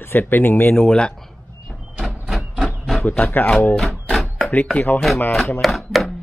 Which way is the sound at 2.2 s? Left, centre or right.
Centre.